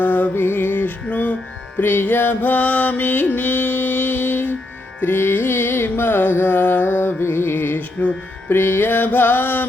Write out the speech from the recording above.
Vishnu Priyabhamini, Shri Mahavishnu Priyabhamini.